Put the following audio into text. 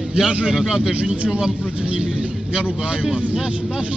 Я же, ребята, же ничего вам против не имею. Я ругаю вас.